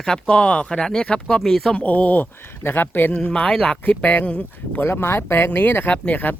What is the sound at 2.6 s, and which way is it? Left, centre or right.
Speech, left.